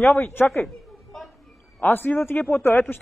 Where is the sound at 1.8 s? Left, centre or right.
Left.